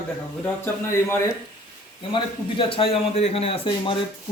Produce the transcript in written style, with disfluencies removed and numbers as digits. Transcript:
দেখাবো। এটা হচ্ছে আপনার এমআরএফ। এমআরএফ প্রতিটা সাইজ আমাদের এখানে আছে। এমআরএফ।